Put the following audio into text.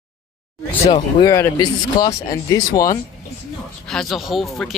So we're at a business class, and this one has a whole freaking